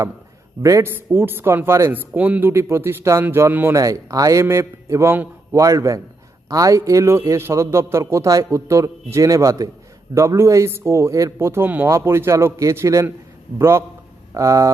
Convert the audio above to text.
Bretton Woods conference কোন দুটি প্রতিষ্ঠান জন্ম নেয়? আইএমএফ এবং world bank. ILO এর সদর দপ্তর কোথায়? উত্তর জেনেভাতে। WHO এর প্রথম মহাপরিচালক কে ছিলেন? ব্রক।